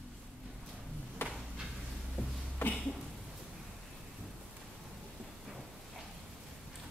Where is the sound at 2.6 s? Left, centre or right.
Left.